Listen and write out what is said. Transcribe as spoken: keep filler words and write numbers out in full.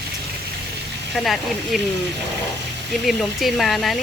ขนาดอิ่มอิ่ม อิ่มอิ่มขนมจีนมานะ